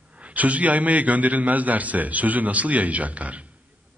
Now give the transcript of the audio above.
Sözü yaymaya gönderilmezlerse sözü nasıl yayacaklar?